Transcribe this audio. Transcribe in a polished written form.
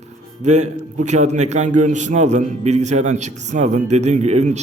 Ve bu kağıdın ekran görüntüsünü alın, bilgisayardan çıktısını alın. Dediğim gibi evin